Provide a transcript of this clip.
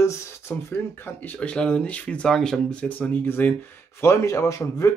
Zum Film kann ich euch leider nicht viel sagen. Ich habe ihn bis jetzt noch nie gesehen. Freue mich aber schon wirklich.